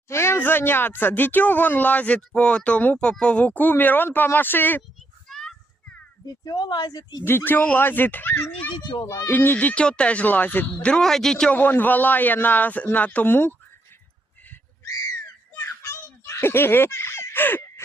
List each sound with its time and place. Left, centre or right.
0.1 s speech: left
5.3 s children playing: centre
6.2 s speech: left
7.3 s speech: left
10.8 s speech: centre
11.5 s speech: left
15.5 s baby laughter: left